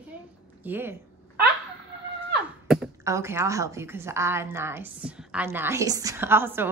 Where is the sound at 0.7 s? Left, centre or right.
Centre.